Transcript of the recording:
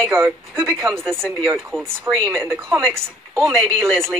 Who becomes the symbiote called Scream in the comics, or maybe Leslie.